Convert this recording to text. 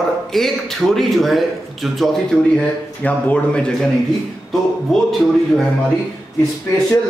और एक थ्योरी जो है, जो चौथी थ्योरी है, यहाँ बोर्ड में जगह नहीं थी, तो वो थ्योरी जो है हमारी स्पेशल।